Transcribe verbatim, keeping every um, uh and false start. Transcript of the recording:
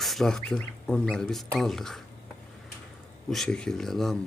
Islahtı. Onları biz aldık. Bu şekilde lamba.